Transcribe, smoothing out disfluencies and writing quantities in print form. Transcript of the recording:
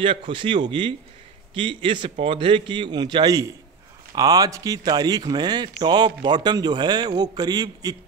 यह खुशी होगी कि इस पौधे की ऊंचाई आज की तारीख में टॉप बॉटम जो है वो करीब।